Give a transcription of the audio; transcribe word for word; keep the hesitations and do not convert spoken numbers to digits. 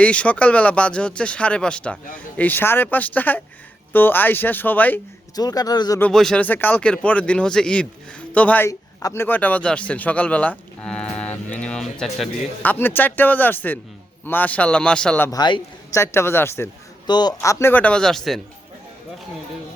এই সকালবেলা বাজে হচ্ছে সাড়ে পাঁচটা। এই সাড়ে পাঁচটায় তো আইসা সবাই চুল কাটার জন্য বসে রয়েছে। কালকের পরের দিন হচ্ছে ঈদ। তো ভাই, আপনি কয়টা বাজে আসছেন সকালবেলা? মিনিমাম চারটা দিয়ে। আপনি চারটা বাজে আসছেন? মাশাল্লাহ মাশাল্লাহ, ভাই চারটা বাজে আসছেন। তো আপনি কয়টা বাজে আসছেন?